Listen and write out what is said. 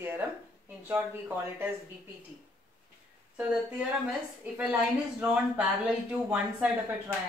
Theorem. In short, we call it as BPT. So the theorem is, if a line is drawn parallel to one side of a triangle,